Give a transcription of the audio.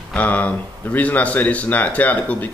The reason I say this is not tactical